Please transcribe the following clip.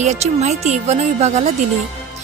याची माहिती वन विभागाला दिली.